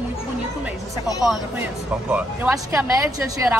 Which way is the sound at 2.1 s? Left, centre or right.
Centre.